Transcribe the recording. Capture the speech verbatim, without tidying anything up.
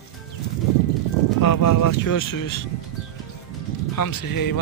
Bax, bax, bax, görürsünüz. Hamısı heyvan.